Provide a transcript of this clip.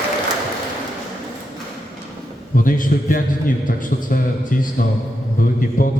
Вони йшли 5 днів, так що це дійсно великий подвиг.